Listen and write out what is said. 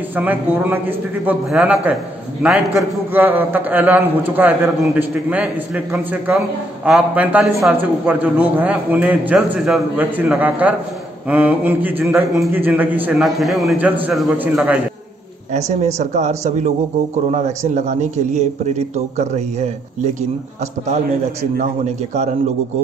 इस समय कोरोना की स्थिति बहुत भयानक है। नाइट कर्फ्यू का तक ऐलान हो चुका है देहरादून डिस्ट्रिक्ट में, इसलिए कम से कम आप 45 साल से ऊपर जो लोग हैं उन्हें जल्द से जल्द वैक्सीन लगाकर उनकी जिंदगी से न खेलें, उन्हें जल्द से जल्द वैक्सीन लगाई जाए। ऐसे में सरकार सभी लोगों को कोरोना वैक्सीन लगाने के लिए प्रेरित तो कर रही है, लेकिन अस्पताल में वैक्सीन न होने के कारण लोगों को।